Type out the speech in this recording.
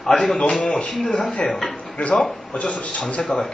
아직은 너무 힘든 상태예요. 그래서 어쩔 수 없이 전세가가.